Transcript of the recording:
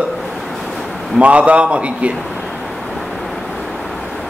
മാതാമഹിക്ക്.